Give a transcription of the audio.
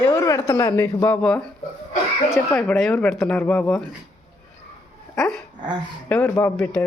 ఎవరు పెడుతున్నారు నీకు బాబు? చెప్పా ఇప్పుడు ఎవరు పెడుతున్నారు బాబు? ఎవరు బాబు పెట్టారు?